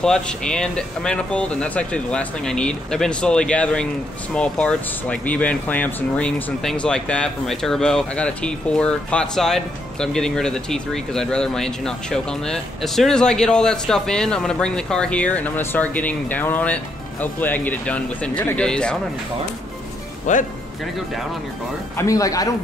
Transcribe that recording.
Clutch and a manifold, and that's actually the last thing I need. I've been slowly gathering small parts like V-band clamps and rings and things like that for my turbo. I got a T4 hot side, so I'm getting rid of the T3 because I'd rather my engine not choke on that. As soon as I get all that stuff in, I'm gonna bring the car here and I'm gonna start getting down on it. Hopefully I can get it done within 2 days. You're gonna go down on your car? What? You're gonna go down on your car? I mean, like, I don't